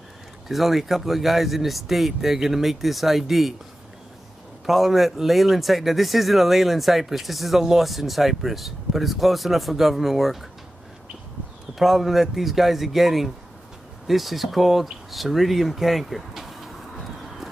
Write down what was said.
There's only a couple of guys in the state that are going to make this ID. Problem that Leyland cypress, now this isn't a Leyland cypress, this is a Lawson cypress, but it's close enough for government work. The problem that these guys are getting, this is called Seiridium canker.